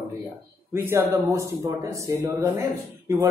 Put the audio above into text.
Which are the most important cell organelles? You